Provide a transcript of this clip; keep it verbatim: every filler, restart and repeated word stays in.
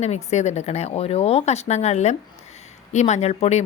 Mix ചെയ്തെടുക്കണേ. ഓരോ കഷ്ണങ്ങളിലും ഈ മഞ്ഞൾപ്പൊടിയും.